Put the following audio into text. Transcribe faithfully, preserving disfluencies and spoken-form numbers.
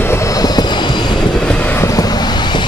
(no speech)